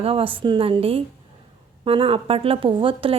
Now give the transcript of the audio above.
వస్తుందండి. మనం అప్పట్లో పువ్వొత్తులు.